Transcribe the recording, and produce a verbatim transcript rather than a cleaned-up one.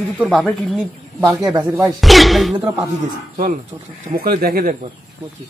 যদি তোর বাপের কিডনি বারকে বেঁচে পাইস, তাহলে তোরা পাতি গেছিস। চল না, চল চল, মুখ খালি দেখে দেখবার।